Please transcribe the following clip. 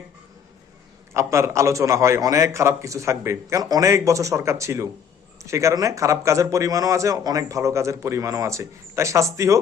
আপনার আলোচনা হয়, অনেক খারাপ কিছু থাকবে, কারণ অনেক বছর সরকার ছিল, সে কারণে খারাপ কাজের পরিমাণও আছে, অনেক ভালো কাজের পরিমাণও আছে। তাই শাস্তি হোক।